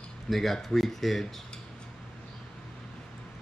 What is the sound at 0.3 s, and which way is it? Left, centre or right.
Speech, centre.